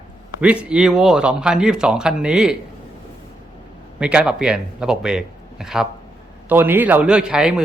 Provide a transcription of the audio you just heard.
Wish Evo 2022 คันนี้ มีการปรับเปลี่ยนระบบเบรกนะครับ ตัวนี้เราเลือกใช้มือ